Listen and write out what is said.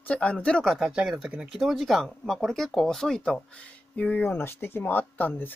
ゼロから立ち上げた時の起動時間、これ結構遅いというような指摘もあったんです。